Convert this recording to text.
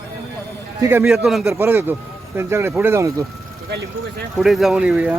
ठीक आहे, मी येतो नंतर, परत येतो त्यांच्याकडे, पुढे जाऊन येतो, पुढे जाऊन येऊया.